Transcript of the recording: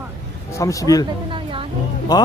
30일. 베트남 여행.